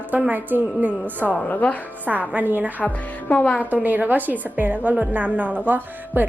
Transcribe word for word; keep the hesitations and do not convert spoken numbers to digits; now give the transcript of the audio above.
ต้นไม้จริง หนึ่ง สอง แล้วก็ สาม อันนี้นะครับ มาวางตรงนี้แล้วก็ฉีดสเปรย์แล้วก็รดน้ำน้องแล้วก็เปิด